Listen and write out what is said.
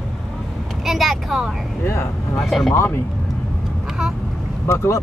In that car. Yeah, and that's her mommy. Uh-huh. Buckle up.